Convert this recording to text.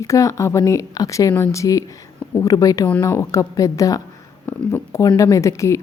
ఇక అవని అక్షయ్ నుంచి ఊరు బయట ఉన్న ఒక పెద్ద కొండ మీదకి.